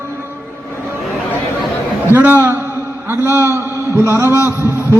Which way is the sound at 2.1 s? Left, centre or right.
Right.